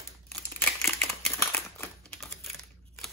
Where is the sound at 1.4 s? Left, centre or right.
Centre.